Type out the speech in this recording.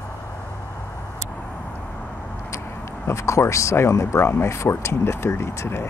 Of course, I only brought my 14-30 today.